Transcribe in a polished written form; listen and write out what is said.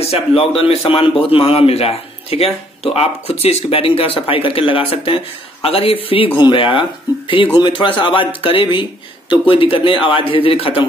जैसे अब लॉकडाउन में सामान बहुत महंगा मिल रहा है, ठीक है, तो आप खुद से इसकी बैरिंग का सफाई करके लगा सकते हैं। अगर ये फ्री घूम रहा है, फ्री घूमे थोड़ा सा आवाज करे भी तो कोई दिक्कत नहीं, आवाज धीरे धीरे खत्म।